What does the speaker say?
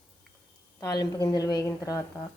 తాలింపు గింజలు వేగిన తర్వాత.